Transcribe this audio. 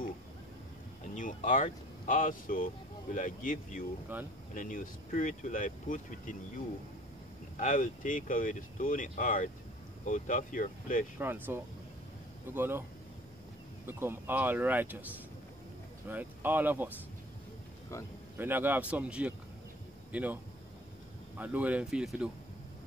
A new heart also will I give you, and a new spirit will I put within you, and I will take away the stony heart out of your flesh. So we're gonna become all righteous, right? All of us. We're not gonna have some jake, you know, and do what them feel if you do.